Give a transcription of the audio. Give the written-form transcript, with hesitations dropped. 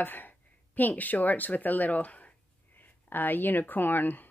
Pink shorts with a little unicorn.